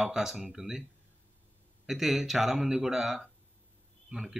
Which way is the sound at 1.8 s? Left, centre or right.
Centre.